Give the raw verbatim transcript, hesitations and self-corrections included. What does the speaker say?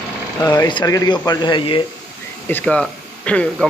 इस सर्किट के ऊपर जो है ये इसका।